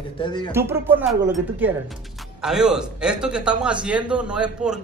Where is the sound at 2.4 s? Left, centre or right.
Centre.